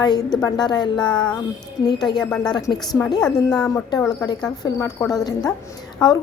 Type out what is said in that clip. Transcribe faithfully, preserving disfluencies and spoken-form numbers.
ಇದು ಭಂಡಾರ ಎಲ್ಲ ನೀಟಾಗಿ ಆ ಭಂಡಾರಕ್ಕೆ ಮಿಕ್ಸ್ ಮಾಡಿ ಅದನ್ನು ಮೊಟ್ಟೆ ಒಳಗಡೆ ಫಿಲ್ ಮಾಡಿಕೊಡೋದ್ರಿಂದ ಅವ್ರಿಗೂ.